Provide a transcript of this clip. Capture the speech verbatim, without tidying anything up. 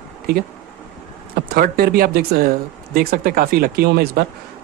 ठीक है। अब थर्ड पेयर भी आप देख देख सकते हैं, काफ़ी लकी हूँ मैं इस बार।